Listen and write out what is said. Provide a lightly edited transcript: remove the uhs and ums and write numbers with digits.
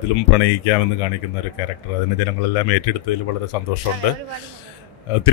ഇതിലും പ്രണയിക്കാമെന്ന് കാണിക്കുന്ന ഒരു ക്യാരക്ടർ, അതിനെ ജനങ്ങളെല്ലാം ഏറ്റെടുത്തതിൽ വളരെ സന്തോഷമുണ്ട്. ഒത്തിരി.